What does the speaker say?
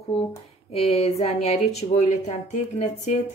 و زانیاریەکی بۆی لێتان تێک نەچێت.